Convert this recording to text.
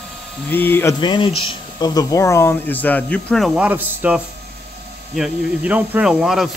The advantage of the Voron is that you print a lot of stuff. You know, if you don't print a lot of